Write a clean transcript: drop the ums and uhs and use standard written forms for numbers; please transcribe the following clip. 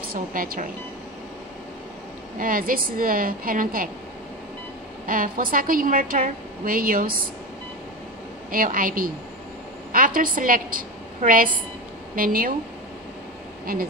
Of battery. This is the Pylontech. For cycle inverter, we use LIB. After select, press menu and